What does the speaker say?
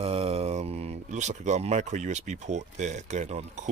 It looks like we've got a micro USB port there going on.